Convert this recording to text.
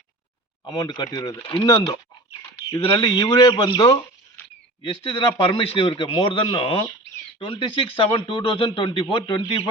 Amount ಕಟ್ಟಿರೋದು. ಇನ್ನೊಂದು, ಇದರಲ್ಲಿ ಇವರೇ ಬಂದು ಎಷ್ಟು ದಿನ ಪರ್ಮಿಷನ್ ಇವ್ರಿಗೆ more than 26/7/2024, 25.